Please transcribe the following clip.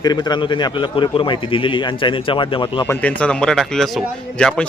शेतकरी मित्रांनो, त्यांनी आपल्याला पुरेपूर माहिती दिलेली आणि चॅनलच्या माध्यमातून आपण त्यांचा नंबर टाकलेला असतो, जे आपण.